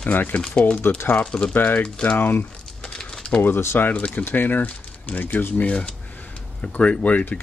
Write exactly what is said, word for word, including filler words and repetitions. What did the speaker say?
And I can fold the top of the bag down over the side of the container, and it gives me a, a great way to